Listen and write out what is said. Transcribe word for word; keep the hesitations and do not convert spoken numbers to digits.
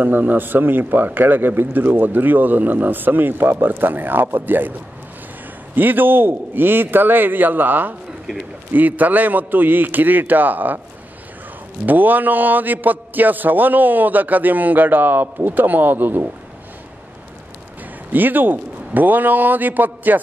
ದುರ್ಯೋಧನನ ಸಮೀಪ, ಕೆಳಗೆ ಬಿದ್ದಿರುವ ದುರ್ಯೋಧನನ ಸಮೀಪ ಬರ್ತಾನೆ. ಆ ಪದ್ಯ ಇದು. ಇದು ಈ ತಲೆ ಇದೆಯಲ್ಲ, ಈ ತಲೆ ಮತ್ತು ಈ ಕಿರೀಟ ಭುವನಾಧಿಪತ್ಯ ಸವನೋದಕದಿಂಗಡ ಪೂತಮಾದುದು. ಇದು ಭುವನಾಧಿಪತ್ಯ.